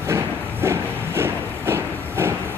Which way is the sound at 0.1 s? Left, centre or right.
Right.